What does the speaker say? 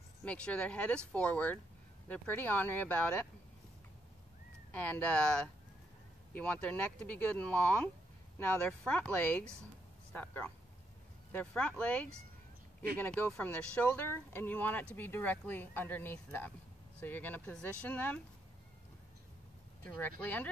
Make sure their head is forward. They're pretty ornery about it. And you want their neck to be good and long. Now their front legs, stop girl. Their front legs, you're going to go from their shoulder and you want it to be directly underneath them. So you're going to position them directly under.